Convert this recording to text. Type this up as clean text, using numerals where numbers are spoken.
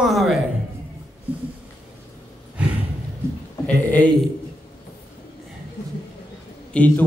Vamos a ver. Ey, ¿y tu